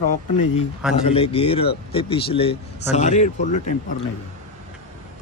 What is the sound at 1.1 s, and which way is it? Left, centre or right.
Speech, centre.